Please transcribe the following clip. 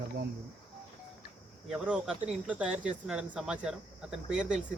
ఎవరో ఒక అతని ఇంట్లో తయారు చేస్తున్నాడని సమాచారం. అతని పేరు తెలిసింది.